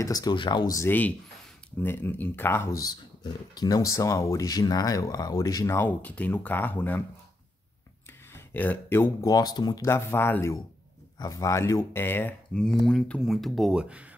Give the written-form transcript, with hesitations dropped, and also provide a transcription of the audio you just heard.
Que eu já usei, né, em carros que não são a original que tem no carro, né? Eu gosto muito da Valeo. A Valeo é muito, muito boa.